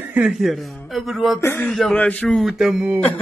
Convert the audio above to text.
Ra shoota mo.